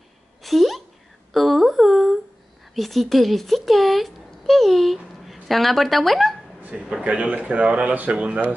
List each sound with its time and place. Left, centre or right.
0.4 s a sound: centre
5.3 s a woman's voice: centre
6.7 s a man's voice: right
7.0 s speech: right